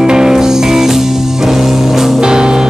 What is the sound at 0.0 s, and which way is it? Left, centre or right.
Music, right.